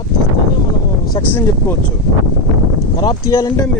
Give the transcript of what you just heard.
తీస్తేనే మనము సక్సెస్ అని చెప్పుకోవచ్చు. ఖరాబ్ తీయాలంటే మీరు.